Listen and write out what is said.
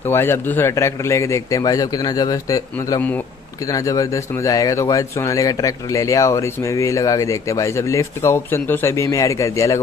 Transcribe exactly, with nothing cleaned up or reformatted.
तो भाई साहब दूसरा ट्रैक्टर लेके देखते हैं भाई साहब कितना जबरदस्त मतलब कितना ज़बरदस्त मजा आएगा। तो भाई सोनालिका ट्रैक्टर ले लिया और इसमें भी लगा के देखते हैं भाई साहब। लिफ्ट का ऑप्शन तो सभी में ऐड कर दिया।